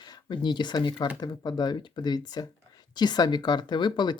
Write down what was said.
Одні й ті самі карти випадають. Подивіться. Ті самі карти випали.